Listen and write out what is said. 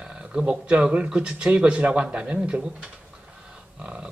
그 목적을 그 주체의 것이라고 한다면 결국